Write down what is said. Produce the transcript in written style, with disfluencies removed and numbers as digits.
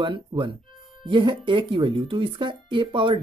1 1, यह है ए की वैल्यू। तो इसका ए पावर।